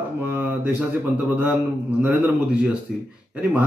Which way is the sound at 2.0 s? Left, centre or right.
Right.